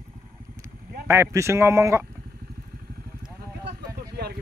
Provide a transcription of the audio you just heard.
Pebi sing ngomong kok.